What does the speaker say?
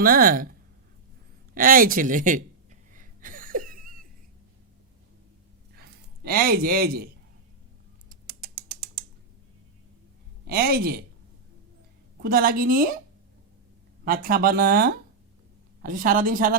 না, এই ছেলে, এই যে, এই যে, এই যে, ক্ষুধা লাগিনি? ভাত খাবা না? আজকে সারাদিন সারা।